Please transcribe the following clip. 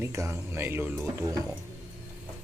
Sinigang na iluluto mo.